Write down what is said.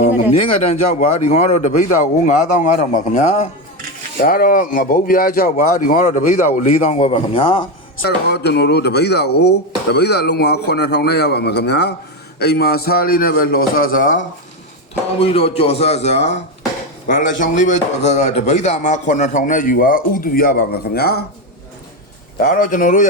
မြင်းကတန်ခြောက်ပါ။ဒီကောင်ကတော့တပိဿာကို 55,000 ပါခင်ဗျာ။ဒါကတော့ငပုတ်ပြားခြောက်ပါ။ဒီကောင်ကတော့တပိဿာကို 40,000 ခွဲပါခင်ဗျာ။အဲ့တော့ကျွန်တော်တို့တပိဿာကိုတပိဿာလုံးဝ 7000 နဲ့ရပါမယ်ခင်ဗျာ။အိမ်မှာဆားလေးနဲ့ပဲလှော်စားစားထောင်းပြီးတော့ကြော်စားစားဘာလက်ချောင်းလေးပဲကြော်စားစားတပိဿာမှာ 7000 နဲ့ယူပါဥတူရပါမယ်ခင်ဗျာ။ဒါကတော့ကျွန်တော်တို့